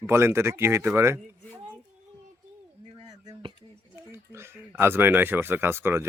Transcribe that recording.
বলেন তো এটা কি হইতে পারে? আজমাইন এসে বসে কাজ করার জন্য।